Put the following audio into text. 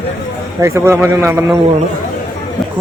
Guys, അപ്പോൾ നമ്മളിങ്ങനെ നടന്നു പോവാണ്.